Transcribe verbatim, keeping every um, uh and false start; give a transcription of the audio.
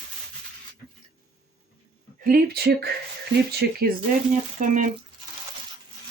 Хлібчик, хлібчик із зернятками.